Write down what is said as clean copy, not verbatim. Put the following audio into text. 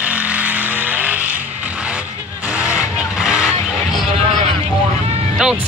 Don't.